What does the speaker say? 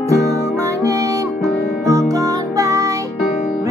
Call my name or walk on by.